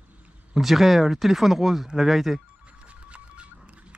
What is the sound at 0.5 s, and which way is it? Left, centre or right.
Speech, centre.